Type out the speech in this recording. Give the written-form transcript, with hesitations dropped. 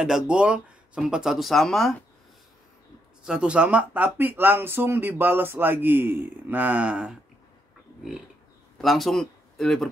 Ada gol sempat 1-1, 1-1, tapi langsung dibalas lagi. Nah, langsung Liverpool.